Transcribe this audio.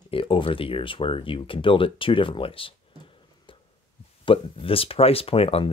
over the years where you can build it two different ways. But this price point on